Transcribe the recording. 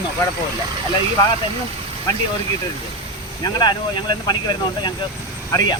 കുഴപ്പമില്ല. അല്ല, ഈ ഭാഗത്തെങ്ങും വണ്ടി ഒതുക്കിയിട്ടിരുത്. ഞങ്ങളുടെ അനുഭവം, ഞങ്ങളെന്ന് പണിക്ക് വരുന്നതുകൊണ്ട് ഞങ്ങൾക്ക് അറിയാം.